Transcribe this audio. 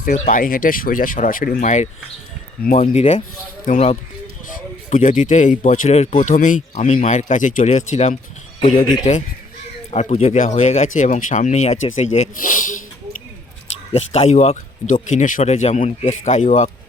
পায়ে হেঁটে সোজা সরাসরি মায়ের মন্দিরে তোমরা পুজো দিতে। এই বছরের প্রথমেই আমি মায়ের কাছে চলে এসেছিলাম পুজো দিতে, আর পুজো দেওয়া হয়ে গেছে। এবং সামনেই আছে সেই যে স্কাই ওয়াক, দক্ষিণেশ্বরে যেমন স্কাই ওয়াক।